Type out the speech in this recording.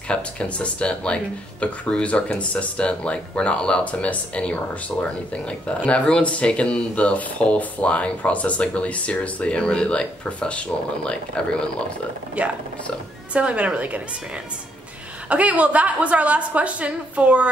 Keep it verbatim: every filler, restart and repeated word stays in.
Kept consistent, like mm-hmm. the crews are consistent, like we're not allowed to miss any rehearsal or anything like that. And everyone's taken the whole flying process like really seriously and mm-hmm. really like professional, and like everyone loves it. Yeah. So it's definitely been a really good experience. Okay, well that was our last question for